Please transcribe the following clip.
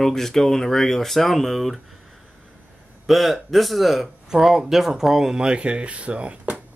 It'll just go into regular sound mode. But this is a different problem in my case, so.